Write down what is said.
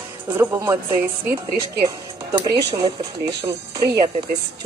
Зробимо цей світ трішки добрішим і теплішим. Приєднуйтесь.